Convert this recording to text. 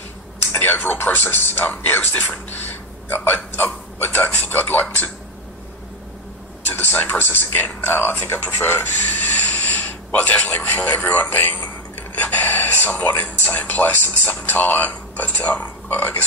And the overall process, yeah, it was different. I don't think I'd like to do the same process again. I think I prefer, well, I definitely prefer everyone being somewhat in the same place at the same time. But I guess.